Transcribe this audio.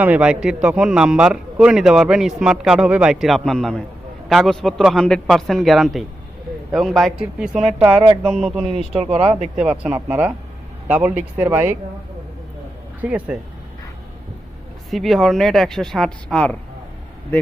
নামে বাইকটির তখন নাম্বার করে নিতে পারবেন। স্মার্ট কার্ড হবে বাইকটির আপনার নামে, কাগজপত্র 100% গ্যারান্টি। এবং বাইকটির পিছনের টায়ারও একদম নতুন ইনস্টল করা দেখতে পাচ্ছেন আপনারা। ডাবল ডিস্কের বাইক, ঠিক আছে। CB Hornet 160 আর।